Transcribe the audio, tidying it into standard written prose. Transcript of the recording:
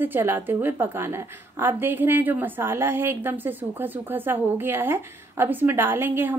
चलाते हुए पकाना है। आप देख रहे हैं जो मसाला है एकदम से सूखा सूखा सा हो गया है। अब इसमें डालेंगे हम।